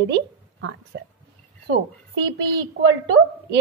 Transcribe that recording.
Answer. So Cp equal to